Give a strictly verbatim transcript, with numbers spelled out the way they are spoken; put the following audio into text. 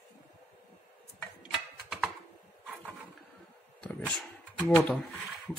То бишь, вот он.